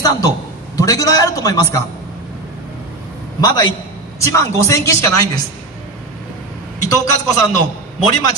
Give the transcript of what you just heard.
スタンドどれぐらいあると思いますか？まだ1万5000基しかないんです。伊藤和子さんの森町。